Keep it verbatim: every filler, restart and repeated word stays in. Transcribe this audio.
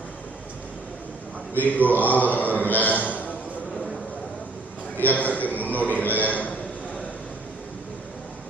We go ஆதவன் அவர்களே, இயக்கத்தின் முன்னோடிகளே.